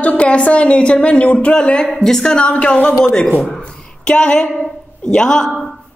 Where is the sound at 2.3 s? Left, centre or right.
Left.